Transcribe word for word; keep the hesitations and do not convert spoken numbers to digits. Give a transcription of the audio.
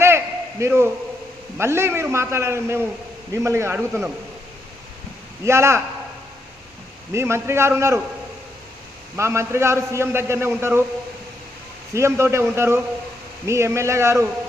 మీరు మళ్ళీ మీరు మాట్లాడాలని మేము మిమ్మల్ని అడుగుతున్నాం. ఇవాళ మీ మంత్రి గారు ఉన్నారు, మా మంత్రి గారు సీఎం దగ్గరనే ఉంటారు, సీఎం తోటే ఉంటారు. మీ ఎమ్మెల్యే గారు.